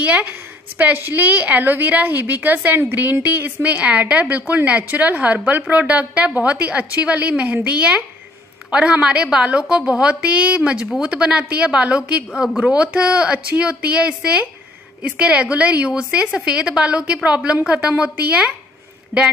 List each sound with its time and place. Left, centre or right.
0.0 s a woman's voice: centre
19.1 s a woman's voice: right